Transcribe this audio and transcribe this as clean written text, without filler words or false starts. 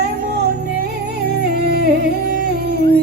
মনে।